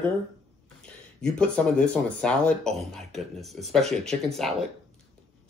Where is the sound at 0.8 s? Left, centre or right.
Centre.